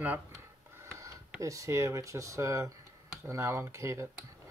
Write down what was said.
Up this here, which is an Allen key that